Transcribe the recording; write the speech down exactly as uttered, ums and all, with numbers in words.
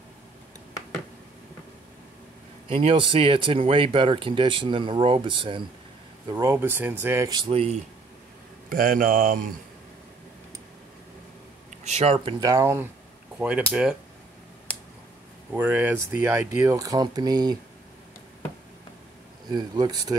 And you'll see it's in way better condition than the Robeson. The Robeson's actually been um, sharpened down quite a bit, whereas the Ideal Company, it looks to